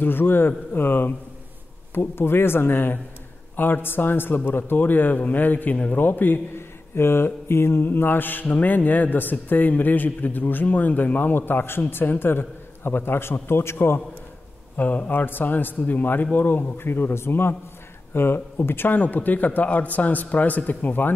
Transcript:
Združuje povezane art science laboratorije v Ameriki in Evropi in naš namen je, da se tej mreži pridružimo in da imamo takšen center ali pa takšno točko Art Science tudi v Mariboru v okviru Razuma. Običajno poteka ta Art Science Prize je tekmovanje.